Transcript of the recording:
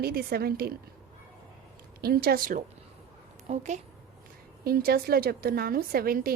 ఇది 17 ఇంచెస్లో. ఓకే, ఇంచెస్లో చెప్తున్నాను 17.